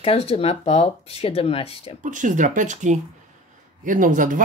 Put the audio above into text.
Każdy ma po 17. Po 3 zdrapeczki. Jedną za 2.